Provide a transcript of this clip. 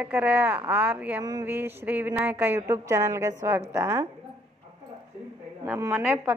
RMV Shri Vinayaka YouTube ಚಾನಲ್ಗೆ ಸ್ವಾಗತ. ನಮ್ಮ ಮನೆ.